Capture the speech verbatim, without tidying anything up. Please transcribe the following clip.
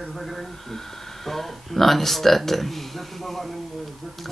No niestety.